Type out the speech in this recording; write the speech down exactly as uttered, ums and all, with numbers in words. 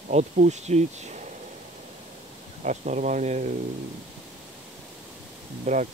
Odpuścić, aż normalnie brak.